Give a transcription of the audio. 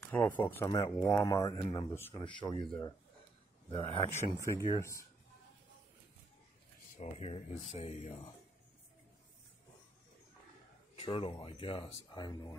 Hello folks, I'm at Walmart and I'm just going to show you their action figures. So here is a turtle, I guess. I have no